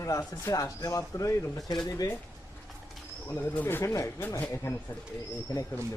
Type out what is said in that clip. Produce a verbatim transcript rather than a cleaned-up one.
আসতেছে, আসলে মাত্রই রুমটা ছেড়ে দিবে। ওনাদের রুম এখানে এখানে এখানে স্যার, এ- এখানে একটা রুম।